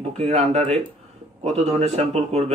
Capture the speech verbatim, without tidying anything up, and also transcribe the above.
বুকিংয়ের আন্ডারে কত ধরনের স্যাম্পল করবেন।